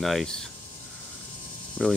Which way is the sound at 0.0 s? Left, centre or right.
Centre.